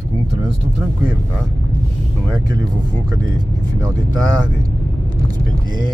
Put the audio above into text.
Com um trânsito tranquilo, tá? Não é aquele vuvuca de final de tarde, expediente.